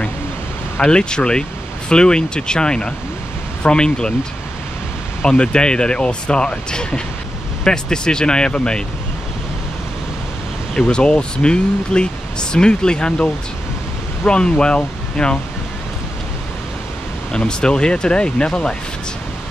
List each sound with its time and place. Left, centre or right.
0.8 s speech: left
5.2 s speech: left
10.7 s speech: left
17.3 s speech: left